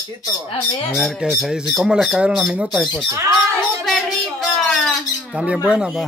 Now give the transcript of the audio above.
A ver qué se dice. ¿Cómo les cayeron las minutas, hipote? ¡Ay, súper rica! Están bien buenas, va.